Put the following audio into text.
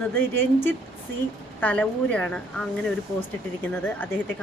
Ranjith C തലവൂരാണ് അങ്ങനെ ഒരു post ഇട്ടിരിക്കുന്നത്. അദ്ദേഹത്തെ.